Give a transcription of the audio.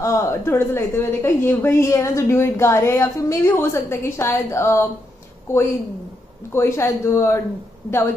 थोड़ा सा लगता है, मैंने कहा ये वही है ना जो ड्यूएट गा रहे हैं, या फिर मे भी हो सकता है कि शायद कोई शायद डबल।